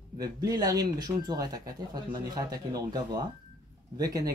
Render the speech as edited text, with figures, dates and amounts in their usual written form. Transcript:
ובלי להרים בשום צורה את הכתף, את מניחה את הכינור גבוה, וכנגד.